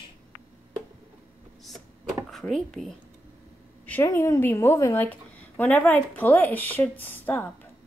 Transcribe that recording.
It's creepy. Shouldn't even be moving. Like, whenever I pull it, it should stop.